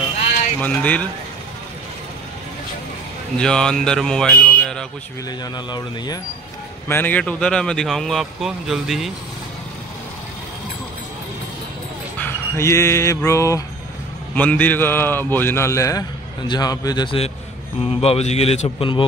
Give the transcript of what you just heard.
मंदिर, जहाँ अंदर मोबाइल वगैरह कुछ भी ले जाना अलाउड नहीं है। मेन गेट उधर है, मैं दिखाऊंगा आपको जल्दी ही। ये ब्रो मंदिर का भोजनालय है, जहाँ पे जैसे बाबा जी के लिए 56 भोग।